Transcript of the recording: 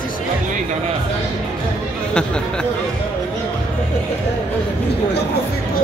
Muy bien, carnal.